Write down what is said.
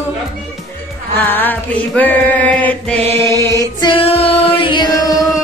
Happy birthday to you.